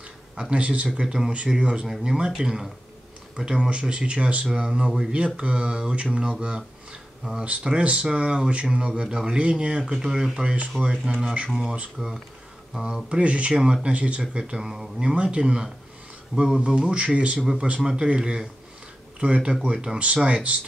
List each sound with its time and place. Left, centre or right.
0.4 s speech: right
12.0 s speech: centre
13.1 s speech: right; by 16.6 s centre
16.6 s speech: right